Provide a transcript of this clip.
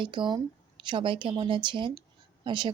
আলাইকুম, সবাই কেমন আছেন? আশা